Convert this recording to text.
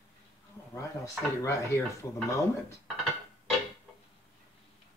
All right, I'll set it right here for the moment.